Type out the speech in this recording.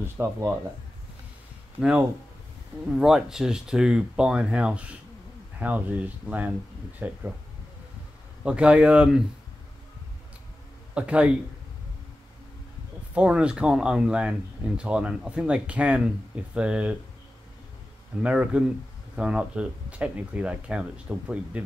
And stuff like that. Now, rights as to buying houses, land, etc. Okay, foreigners can't own land in Thailand. I think they can if they're American, going up to, technically they can, but it's still pretty